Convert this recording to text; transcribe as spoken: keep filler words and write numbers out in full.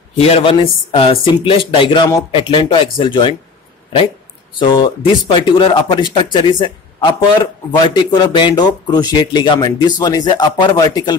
Here one is uh, simplest diagram of atlantoaxial joint, right? So this particular upper structure is a upper vertical band of cruciate ligament. This one is a upper vertical.